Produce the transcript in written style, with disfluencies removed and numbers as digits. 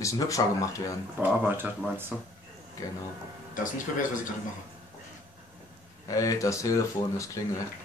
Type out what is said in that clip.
Bisschen hübscher gemacht werden. Bearbeitet, meinst du? Genau. Das ist nicht pervers, was ich gerade mache. Hey, das Telefon, es klingelt.